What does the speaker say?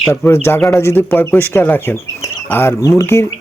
তারপরে জায়গাটা যদি পরিষ্কার রাখেন, আর মুরগির।